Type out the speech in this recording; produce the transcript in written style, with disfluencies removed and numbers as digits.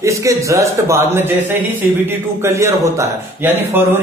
इसके जस्ट बाद में जैसे ही CBT 2 clear होता है, यानी फरवरी।